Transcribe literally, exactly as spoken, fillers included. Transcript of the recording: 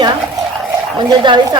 म्हणजे डाळी.